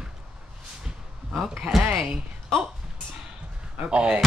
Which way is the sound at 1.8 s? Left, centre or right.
Centre.